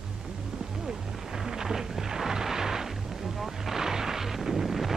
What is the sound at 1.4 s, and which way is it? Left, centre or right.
Music, centre.